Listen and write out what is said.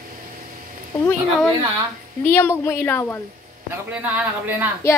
Huwag mo ilawan. Naka-play na ah. Hindi yan, wag mo ilawan. Naka-play na ah, naka-play na. Yeah.